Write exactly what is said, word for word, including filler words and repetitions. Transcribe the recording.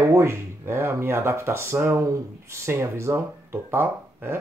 Hoje, né, a minha adaptação sem a visão total, né?